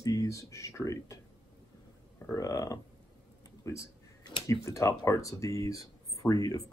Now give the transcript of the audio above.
These straight, or at least keep the top parts of these free of